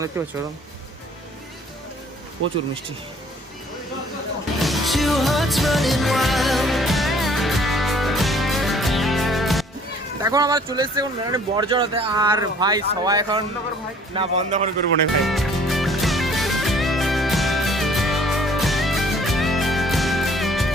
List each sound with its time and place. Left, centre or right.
0.1 s speech: centre
4.6 s music: centre
10.2 s a man's voice: centre
15.2 s music: centre